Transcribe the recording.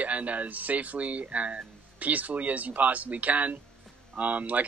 And as safely and peacefully as you possibly can. Like